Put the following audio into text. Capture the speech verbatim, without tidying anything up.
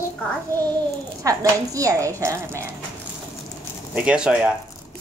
呢個先。插兩支啊！你想係咪啊？你幾多歲啊？